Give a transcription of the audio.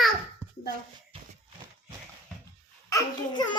দাও। বসো।